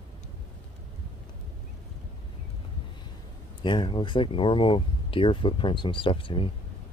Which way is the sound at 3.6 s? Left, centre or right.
Centre.